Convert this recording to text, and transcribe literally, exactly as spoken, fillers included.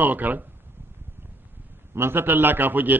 Karan man satalla ka fo je.